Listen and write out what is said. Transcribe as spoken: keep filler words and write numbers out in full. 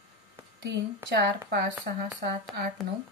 तीन चार पाच सहा सात आठ नऊ.